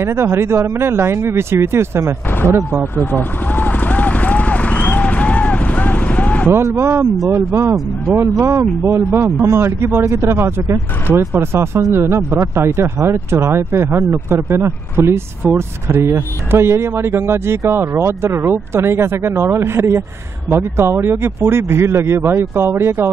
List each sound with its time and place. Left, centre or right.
0.0 s speech: right
3.0 s vehicle: left
6.5 s speech: right